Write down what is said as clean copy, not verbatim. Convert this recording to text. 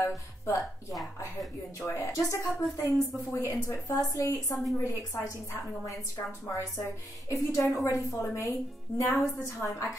But yeah, I hope you enjoy it. Just a couple of things before we get into it. Firstly, something really exciting is happening on my Instagram tomorrow, so if you don't already follow me, now is the time. I